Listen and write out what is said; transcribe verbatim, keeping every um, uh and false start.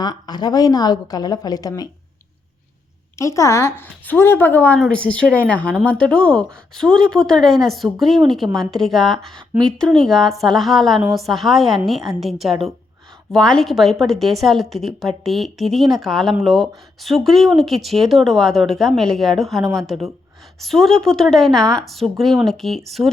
అరవై నాలుగు కళల ఫలితమే. ఇక సూర్యభగవానుడి శిష్యుడైన హనుమంతుడు సూర్యపుత్రుడైన సుగ్రీవునికి మంత్రిగా, మిత్రునిగా సలహాలను, సహాయాన్ని అందించాడు. వాలికి భయపడి దేశాలు తిరి పట్టి తిరిగిన కాలంలో సుగ్రీవునికి చేదోడు వాదోడుగా మెలిగాడు హనుమంతుడు. సూర్యపుత్రుడైన సుగ్రీవునికి సూర్య